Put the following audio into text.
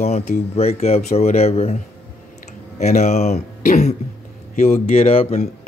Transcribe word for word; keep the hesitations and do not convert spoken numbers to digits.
Going through breakups or whatever. And um, he would get up and